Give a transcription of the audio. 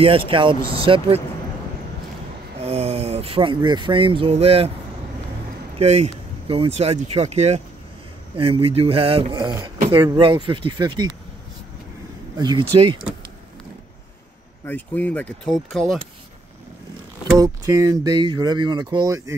ABS, calipers are separate. Front and rear frames all there. Okay, go inside the truck here. And we do have a third row 50-50. As you can see, nice clean, like a taupe color. Taupe, tan, beige, whatever you want to call it.